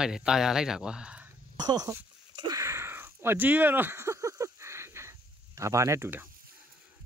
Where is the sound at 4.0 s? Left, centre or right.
Right.